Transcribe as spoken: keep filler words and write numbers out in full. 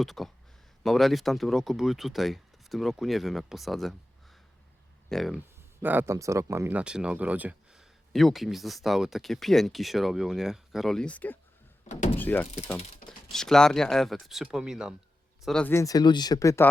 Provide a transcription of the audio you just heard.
Krótko. Maureli w tamtym roku były tutaj. W tym roku nie wiem, jak posadzę. Nie wiem. No, ja tam co rok mam inaczej na ogrodzie. Juki mi zostały, takie pieńki się robią, nie? Karolińskie? Czy jakie tam? Szklarnia Ewex, przypominam. Coraz więcej ludzi się pyta.